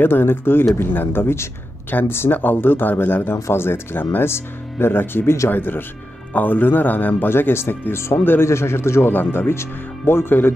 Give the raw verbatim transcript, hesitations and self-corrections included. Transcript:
Dayanıklılığıyla bilinen Davic, kendisine aldığı darbelerden fazla etkilenmez ve rakibi caydırır. Ağırlığına rağmen bacak esnekliği son derece şaşırtıcı olan Davic, Boyko ile